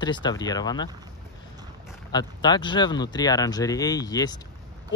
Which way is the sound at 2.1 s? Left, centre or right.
Centre.